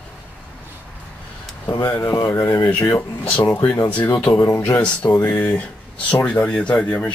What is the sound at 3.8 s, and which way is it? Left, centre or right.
Speech, left.